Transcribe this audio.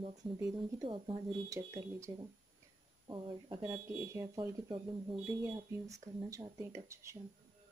Box में दे दूँगी, तो आप वहाँ ज़रूर चेक कर लीजिएगा। और अगर आपकी हेयर फॉल की प्रॉब्लम हो रही है, आप यूज़ करना चाहते हैं एक अच्छा शैम्पू।